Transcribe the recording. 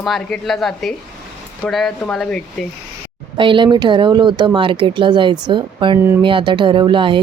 मार्केटला जाते, थोड्या वेळात तुम्हाला भेटते. पहिलं मी ठरवलं होतं मार्केटला जायचं, पण मी आता ठरवलं आहे.